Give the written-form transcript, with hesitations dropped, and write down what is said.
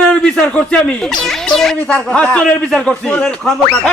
বিচার করছি আমি। চোরের বিচার করছা? হ্যাঁ, চোরের বিচার করছি। চোরের ক্ষমতা।